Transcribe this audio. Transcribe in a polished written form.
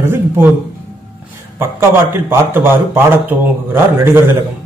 இப்போது. பக்கவாட்டில் பார்த்தவாறு பாடத் துவங்குகிறார் நடிகர் திலகம்.